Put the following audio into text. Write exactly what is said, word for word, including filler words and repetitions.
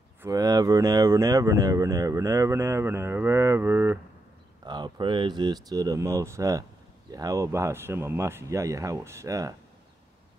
Forever and ever and ever and ever and ever and ever and ever and ever ever. All praises to the Most High. Yahweh Bahashem Hamashiach Yahweh Shai.